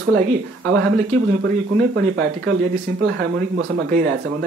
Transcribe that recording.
यसको लागि अब हामीले के बुझ्नु पर्यो कि कुनै पनि पार्टिकल यदि सिम्पल हार्मोनिक मोसनमा गइरहेछ भन्दा।